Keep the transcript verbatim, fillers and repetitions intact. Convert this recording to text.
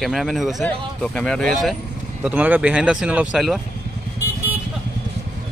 Cameramen হৈ গৈছে, তো কেমেৰা ধৰি আছে। তো তোমালোকে বিহাইণ্ড the চিন অলপ চাই লোৱা।